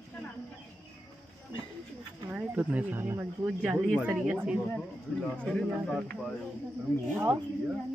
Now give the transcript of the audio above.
तो नहीं साला। मजबूत जाली है सरिया से।